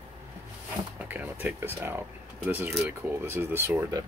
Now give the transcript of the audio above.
Okay, I'm gonna take this out. But this is really cool. This is the sword that